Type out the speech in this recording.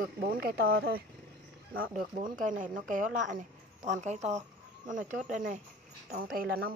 Được 4 cây to thôi. Nó được 4 cây này nó kéo lại này, toàn cây to. Nó là chốt đây này. Tổng thể là 5.